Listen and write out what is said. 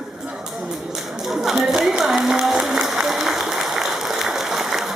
Ми приймаємо вашу відповідь.